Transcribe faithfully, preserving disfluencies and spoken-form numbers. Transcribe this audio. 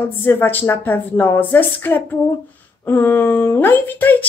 Odzywać na pewno ze sklepu. No i witajcie.